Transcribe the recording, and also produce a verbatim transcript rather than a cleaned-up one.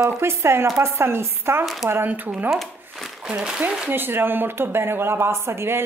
Questa è una pasta mista quarantuno, quella qui. Noi ci troviamo molto bene con la pasta di.